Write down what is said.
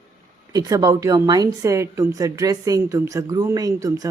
It's about your mindset, तुमचं dressing, तुमचं grooming, तुमचं.